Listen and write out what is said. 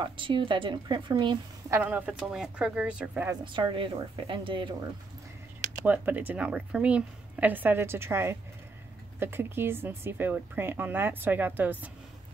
Bought two that didn't print for me. I don't know if it's only at Kroger's or if it hasn't started or if it ended or what, but it did not work for me. I decided to try the cookies and see if it would print on that. So I got those.